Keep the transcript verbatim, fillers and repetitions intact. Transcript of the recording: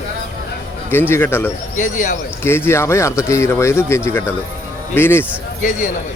గెంజిగడ్డలు. KG యాభై. KG యాభై, అర్ధ కేజీ ఇరవై ఐదు గెంజిగడ్డలు. బీనీస్? కేజీ ఎనభై.